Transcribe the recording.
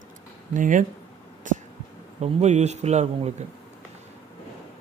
நீங்கள் ரொம்ப யூஸ்ஃபுல்லாக இருக்கும் உங்களுக்கு.